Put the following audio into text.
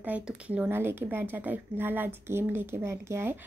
है तो खिलौना लेके बैठ जाता है, फिलहाल आज गेम लेके बैठ गया है।